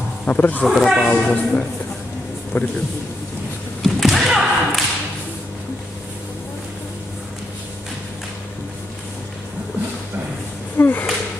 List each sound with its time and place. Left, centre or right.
0.3 s speech: left
0.7 s speech: centre
1.0 s speech: left
3.8 s thump: centre
10.8 s a sound: left